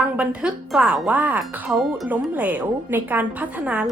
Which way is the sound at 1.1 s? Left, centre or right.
Right.